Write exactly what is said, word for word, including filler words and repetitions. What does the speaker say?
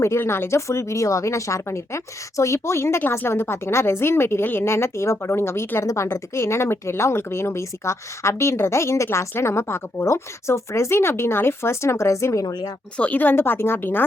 Material நாலேஜை full வீடியோவாகவே நான் share பண்ணியிருப்பேன். ஸோ இப்போ இந்த கிளாஸில் வந்து பார்த்தீங்கன்னா ரெசின் மெட்டீரியல் என்னென்ன தேவைப்படும், நீங்கள் வீட்டில் இருந்து பண்ணுறதுக்கு என்னென்ன மெட்டீரியல்லாம் உங்களுக்கு வேணும் பேசிக்காக அப்படின்றத இந்த கிளாஸில் நம்ம பார்க்க போகிறோம். ஸோ ரெசின் அப்படின்னாலே ஃபர்ஸ்ட் நமக்கு ரெசின் வேணும் இல்லையா? ஸோ இது வந்து பார்த்தீங்க அப்படின்னா.